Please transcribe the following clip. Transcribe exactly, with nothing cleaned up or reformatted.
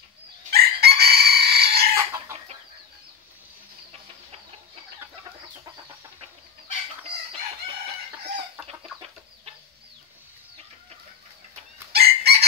(no speech)